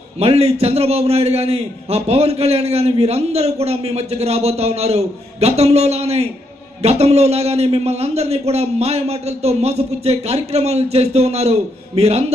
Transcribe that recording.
మళ్ళీ చంద్రబాబు నాయుడు కానీ, ఆ పవన్ కళ్యాణ్ కానీ వీరందరూ కూడా మీ మధ్యకు రాబోతా ఉన్నారు. గతంలో లాగానే మిమ్మల్ని అందరినీ కూడా మాయ మాటలతో మోసపుచ్చే కార్యక్రమాలను చేస్తూ ఉన్నారు. మీరందరూ.